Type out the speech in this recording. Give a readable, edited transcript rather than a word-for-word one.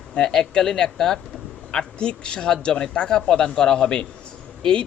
এককালীন একটা আর্থিক সাহায্য মানে টাকা প্রদান করা হবে। এই।